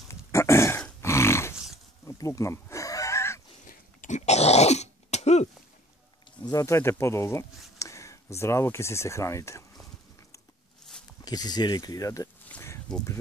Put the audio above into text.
Плукнам. За да траете подолго, здраво ќе си се храните. Ќе си се рекреирате. Во природа.